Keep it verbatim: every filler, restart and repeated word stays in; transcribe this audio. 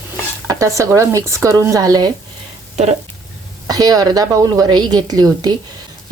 आता सगळं मिक्स करून झालं आहे. तर हे अर्धा बाऊल वरई घेतली होती.